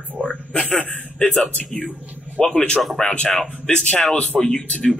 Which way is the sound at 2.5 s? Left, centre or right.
Left.